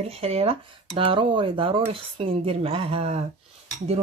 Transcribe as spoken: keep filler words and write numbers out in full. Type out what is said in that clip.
الحريره ضروري ضروري خصني ندير معاها نديرو.